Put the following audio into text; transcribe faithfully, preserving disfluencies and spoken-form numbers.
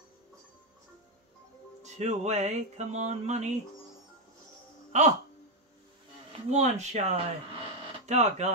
Two away. Come on, money. Oh! One shy. Doggone.